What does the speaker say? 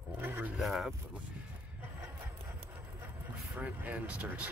Over that, but my front end starts